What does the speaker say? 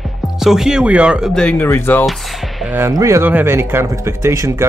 So here we are updating the results, and really I don't have any kind of expectation, guys.